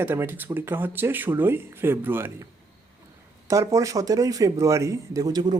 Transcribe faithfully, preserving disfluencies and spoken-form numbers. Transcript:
Mathematics পরীক্ষা হচ্ছে ষোলোই ফেব্রুয়ারি। তারপরে সতেরোই ফেব্রুয়ারি দেখুন যে কোনো।